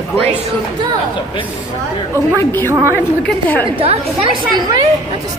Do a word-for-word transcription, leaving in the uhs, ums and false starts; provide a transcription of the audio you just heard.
Great cookie. That's a big one right there. Oh my god, look at that. Duck. Is that a stingray? That's a